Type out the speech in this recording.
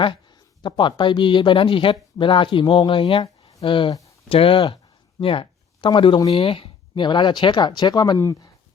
Spot ไป Binance TH เวลากี่โมงอะไรเงี้ย เออ เจอ เนี่ย ต้องมาดูตรงนี้ เนี่ย เวลาจะเช็คอะเช็คว่ามัน